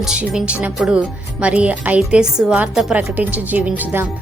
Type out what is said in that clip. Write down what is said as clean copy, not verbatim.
జీవించినప్పుడు మరి అయితే సువార్త ప్రకటించి జీవించుదాం.